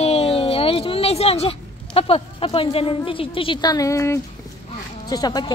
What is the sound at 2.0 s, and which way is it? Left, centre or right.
A woman's voice, left.